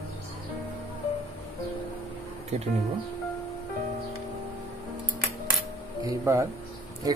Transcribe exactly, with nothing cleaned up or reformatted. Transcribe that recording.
কেটে নিব। এইবার।